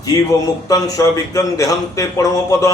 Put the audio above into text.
জীব মুক্তাং সবিজ্ঞাং দেহান্তে পরমপদ।